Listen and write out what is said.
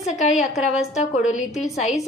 सकाळी 11 वाजता कोडोलीतील साई.